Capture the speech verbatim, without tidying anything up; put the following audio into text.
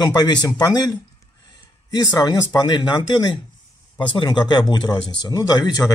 Потом повесим панель и сравним с панельной антенной. Посмотрим, какая будет разница. Ну да, видите, какая.